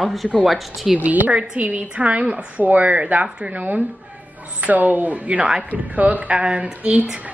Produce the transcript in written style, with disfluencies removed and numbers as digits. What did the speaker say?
So she could watch TV. Her TV time for the afternoon. So, you know, I could cook and eat.